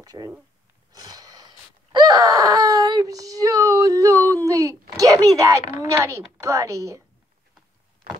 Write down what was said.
I'm so lonely. Give me that nutty buddy.